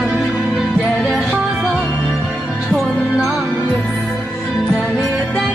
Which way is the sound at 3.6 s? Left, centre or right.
Centre.